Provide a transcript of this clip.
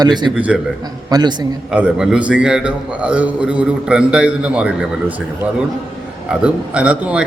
ഞെട്ടിപ്പിച്ചല്ലേ? മല്ലു സിംഗ്. അതെ, മല്ലു സിംഗ് ആയിട്ട് അത് ഒരു ട്രെൻഡായി തന്നെ മാറിയില്ലേ മല്ലു സിംഗ്. അപ്പോൾ അതുകൊണ്ട് അതും അതിനകത്തും.